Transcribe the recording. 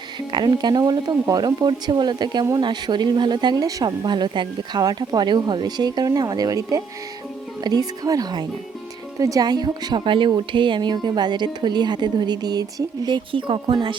কারণ কেন বলো তো, গরম পড়ছে বলো তো কেমন, আর শরীর ভালো থাকলে সব ভালো থাকবে, খাওয়াটা পরেও হবে। সেই কারণে আমাদের বাড়িতে রিচ খাওয়ার হয় না। তো যাই হোক, সকালে উঠেই আমি ওকে বাজারের থলি হাতে ধরিয়ে দিয়েছি, দেখি কখন আসে।